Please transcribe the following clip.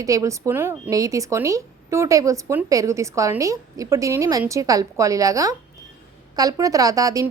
Table spoon నెయ్యి తీసుకొని 2 table spoon పెరుగు తీసుకోవాలండి. ఇప్పుడు దీనిని మంచిగా కలుపుకోవాలి. ఇలాగా కలుపుకున్న తర్వాత దీని